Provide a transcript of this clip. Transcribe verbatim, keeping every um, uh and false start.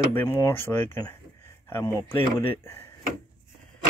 Little bit more so I can have more play with it.